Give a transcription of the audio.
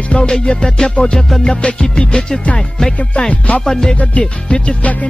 Slowly at that tempo, just enough to keep these bitches tight. Making fame off a nigga dick. Bitches sucking.